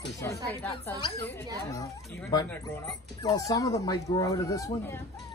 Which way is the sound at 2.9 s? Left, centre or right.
Centre.